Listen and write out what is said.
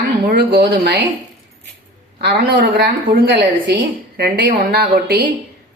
முழு கோதுமை, 600 கிராம் புழுங்கல் அரிசி ரெண்டையும் ஒன்றா கொட்டி.